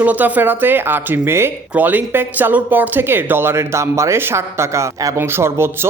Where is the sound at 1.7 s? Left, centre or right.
Right.